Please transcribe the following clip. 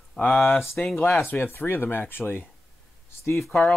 Stained glass, we have three of them actually. Steve Carl.